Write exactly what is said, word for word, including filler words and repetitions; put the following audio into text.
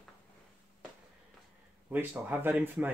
At least I'll have that information.